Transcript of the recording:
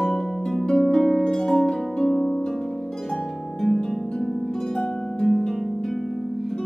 (no speech)